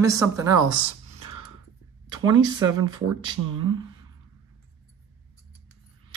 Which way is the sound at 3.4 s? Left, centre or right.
Right.